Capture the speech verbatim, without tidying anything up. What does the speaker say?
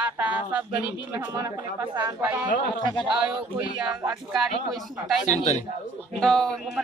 आता सब गरीबी में हमन अपने परेशान बाई और कोई अधिकारी कोई सुनता ही नहीं। तो।